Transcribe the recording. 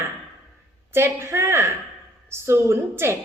75 07